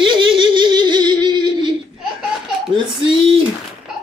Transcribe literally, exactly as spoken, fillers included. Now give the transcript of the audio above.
Let's see.